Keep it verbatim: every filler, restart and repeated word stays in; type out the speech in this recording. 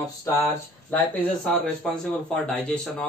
Of starch. Lipases are responsible for digestion of.